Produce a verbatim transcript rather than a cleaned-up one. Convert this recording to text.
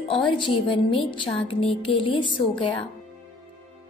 और जीवन में जागने के लिए सो गया।